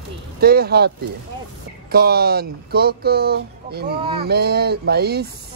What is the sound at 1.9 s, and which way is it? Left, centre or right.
Speech, right.